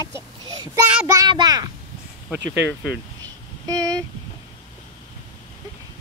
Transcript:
Ba ba ba. What's your favorite food?